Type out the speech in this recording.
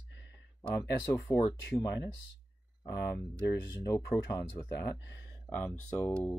SO4 2 minus, there's no protons with that. So